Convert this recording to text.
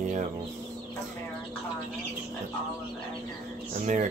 Of them. Ameraucanas and olive eggers.